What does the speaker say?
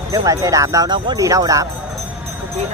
Chứ không phải xe đạp đâu, đâu có đi đâu đạp.